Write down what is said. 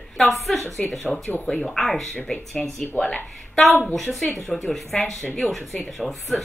到40岁的时候就会有20被迁徙过来，到50岁的时候就是30，60岁的时候40。